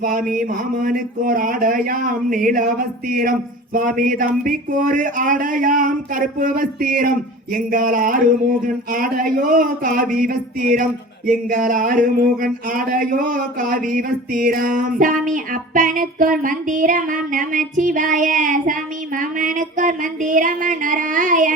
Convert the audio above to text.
சுவாமி மாமனுக்கோர் ஆடையாம் நீல வஸ்திரம், சுவாமி தம்பிக்கோரு ஆடையாம் கருப்பு வஸ்திரம், எங்கள் ஆறுமுகன் ஆடையோ காவி வஸ்திரம், எங்கள் ஆறுமுகன் ஆடையோ காவி வஸ்திரம். சாமி அப்பனுக்கோர் மந்திரமாம் நமச்சிவாய, சாமி மாமனுக்கோர் மந்திரமாம் நாராயண.